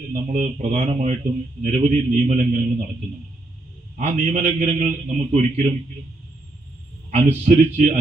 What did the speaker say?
നമ്മൾ പ്രധാനമായിട്ടും നിരവധി നിയമലംഘനങ്ങൾ നടക്കുന്നുണ്ട്. ആ നിയമലംഘനങ്ങൾ നമുക്ക് ഒരിക്കലും അനുസരിച്ച്.